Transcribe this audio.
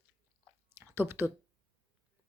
Тобто.